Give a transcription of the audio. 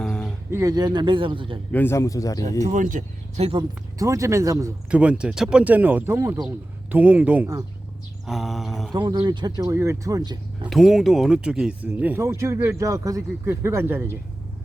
이게 이제 옛날 면사무소 자리. 면사무소 자리. 두 번째 서귀포 두 번째 면사무소. 두 번째. 첫 번째는 동홍동. 동홍동. 어. 아. 동홍동이 첫째고 이거 두 번째. 동홍동 어느 쪽에 있었니? 저기 저 거기 그 회관 자리지.